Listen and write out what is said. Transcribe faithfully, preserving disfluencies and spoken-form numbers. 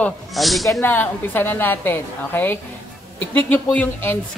Halika na, umpisa na natin, okay? I-click nyo po yung end.